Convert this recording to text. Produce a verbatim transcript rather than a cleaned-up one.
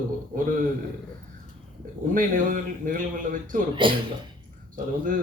ஒரு உண்மை நிகழ்வு நிகழ்வுகளை வச்சு ஒரு புனைவு தான். ஸோ அது வந்து.